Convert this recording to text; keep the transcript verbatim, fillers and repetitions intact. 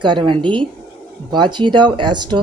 నమస్కారం అండి. బాజీరావ్ ఆస్ట్రో.